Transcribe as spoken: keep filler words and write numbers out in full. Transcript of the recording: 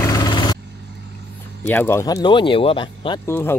Dạo còn hết lúa nhiều quá bạn, hết hơn.